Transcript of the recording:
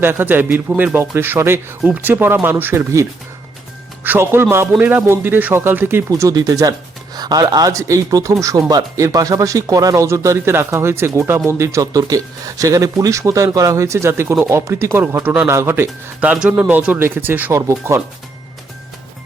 দেখা যায় বীরভূমের বক্রেশ্বরে উপচে পড়া মানুষের ভিড়। সকল মা বোনেরা মন্দিরে সকাল থেকেই পুজো দিতে যান। আর আজ এই প্রথম সোমবার। এর পাশাপাশি কড়া নজরদারিতে রাখা হয়েছে গোটা মন্দির চত্বরকে। সেখানে পুলিশ মোতায়েন করা হয়েছে যাতে কোনো অপ্রীতিকর ঘটনা না ঘটে, তার জন্য নজর রেখেছে সর্বক্ষণ।